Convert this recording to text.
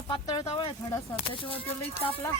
पातळ तवा आहे थोडासा, त्याच्यामुळे तो लई तापला.